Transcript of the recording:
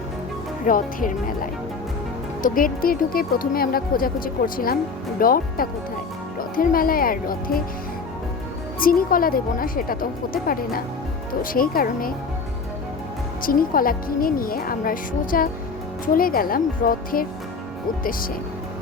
রথের মেলায়। তো গেট দিয়ে ঢুকে প্রথমে আমরা খোঁজাখুঁজি করছিলাম রথটা কোথায়। রথের মেলায় আর রথে চিনি কলা দেবো না সেটা তো হতে পারে না। তো সেই কারণে চিনি কলা কিনে নিয়ে আমরা সোজা চলে গেলাম রথের উদ্দেশ্যে।